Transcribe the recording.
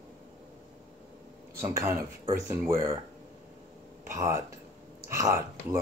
Some kind of earthenware pot, hot.